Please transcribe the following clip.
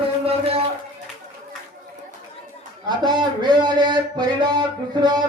जाऊ द्या. आता वेळ आली आहे पहिला, दुसरा.